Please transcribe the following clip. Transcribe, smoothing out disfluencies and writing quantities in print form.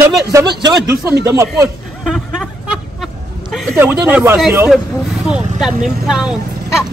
J'avais 200 000 dans ma poche. Et t'es où? Espèce de bouffon, t'as même pas honte. Ah.